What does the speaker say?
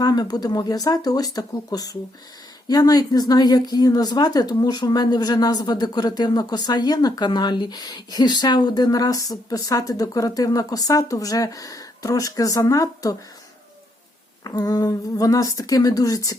Вами будемо в'язати ось таку косу. Я навіть не знаю, як її назвати, тому що в мене вже назва "декоративна коса" є на каналі. І ще один раз писати "декоративна коса", то вже трошки занадто. Вона з такими дуже цікавими.